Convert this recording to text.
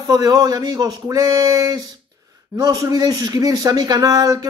De hoy, amigos culés. No os olvidéis suscribirse a mi canal, que